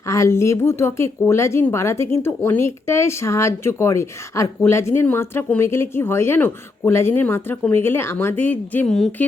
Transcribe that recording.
আর লেবু ত্বকে কোলাজিন বাড়াতে কিন্তু অনেকটাই সাহায্য করে। আর কোলাজিনের মাত্রা কমে গেলে কি হয় জানো? কোলাজিনের মাত্রা কমে গেলে আমাদের যে মুখের